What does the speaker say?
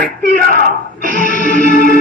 Tira!